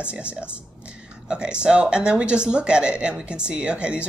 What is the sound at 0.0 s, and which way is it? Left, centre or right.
A woman's voice, centre.